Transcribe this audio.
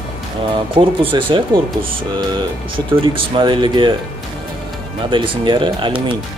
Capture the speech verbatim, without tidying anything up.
Korpus esa, korpus o'sha to'rt X modeliga modeli singari alyumin.